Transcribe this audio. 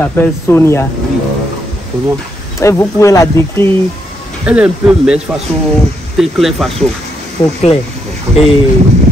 S'appelle Sonia. Oui, vraiment. Et vous pouvez la décrire? Elle est un peu mince façon, teint clair façon. Teint clair. Et.